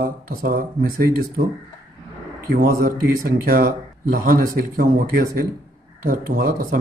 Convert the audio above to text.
तसा मेसेज दिसतो, किंवा जर ती संख्या लहान असेल किंवा मोठी असेल तर तुम्हाला तसा.